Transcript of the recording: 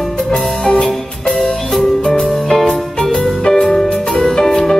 (no speech)